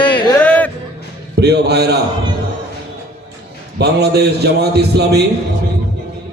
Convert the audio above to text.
প্রিয় ভাইরা, বাংলাদেশ জামায়াতে ইসলামী।